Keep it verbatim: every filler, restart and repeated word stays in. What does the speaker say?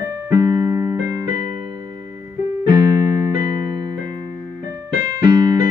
(no speech)